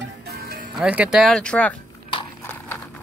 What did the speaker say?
Alright, let's get that out of the truck.